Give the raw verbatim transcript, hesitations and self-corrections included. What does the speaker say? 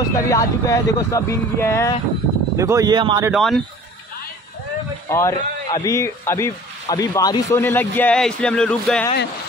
दोस्त अभी आ चुके हैं, देखो सब भीग गए हैं। देखो ये हमारे डॉन। और अभी अभी अभी बारिश होने लग गया है, इसलिए हम लोग रुक गए हैं।